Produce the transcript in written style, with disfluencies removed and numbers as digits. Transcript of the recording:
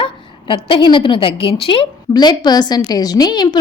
రక్తహీనతను తగ్గించి blood పర్సంటేజ్ని improve.